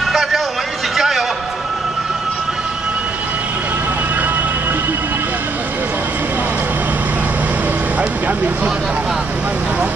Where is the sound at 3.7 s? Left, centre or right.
Right.